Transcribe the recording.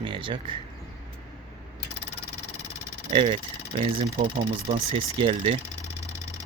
Yapmayacak. Evet, benzin pompamızdan ses geldi.